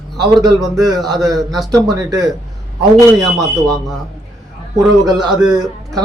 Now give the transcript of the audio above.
அவர்கள் வந்து அதை நஷ்டம் பண்ணிட்டு அவங்களும் ஏமாற்றுவாங்க. உறவுகள் அது.